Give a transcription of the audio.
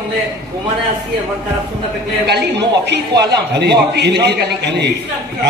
Kali mo aphi pu alam. Kali, mo aphi non kali. Kali.